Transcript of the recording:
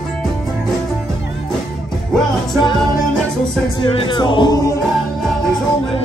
Well, I'm trying to make some sense here, it's all. There's only